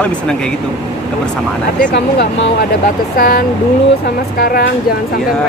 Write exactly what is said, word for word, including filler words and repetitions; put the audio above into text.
Lebih senang kayak gitu, kebersamaan aja. Artinya kamu nggak mau ada batasan dulu sama sekarang, jangan sampai Iya.